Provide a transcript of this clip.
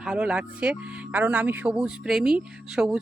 ভালো লাগছে, কারণ আমি সবুজ প্রেমী, সবুজ।